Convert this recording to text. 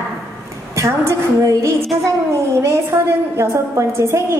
다음 주 금요일이 차장님의 36번째 생일.